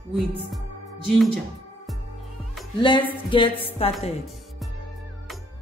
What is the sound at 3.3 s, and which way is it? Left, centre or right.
Music, centre.